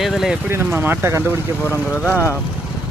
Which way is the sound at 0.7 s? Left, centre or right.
Right.